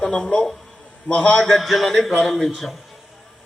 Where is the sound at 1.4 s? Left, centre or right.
Centre.